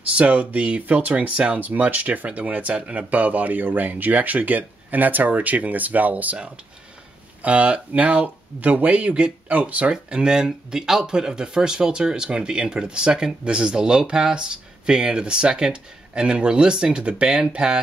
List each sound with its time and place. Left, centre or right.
0.1 s speech: right
6.3 s speech: right